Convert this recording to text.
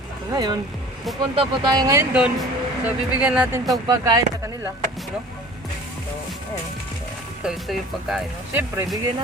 So, ngayon, pupunta po tayo ngayon doon. So, bibigyan natin tong pagkain sa kanila, no? So, ayun. So, ito yung pagkain, no? Siyempre, bigyan.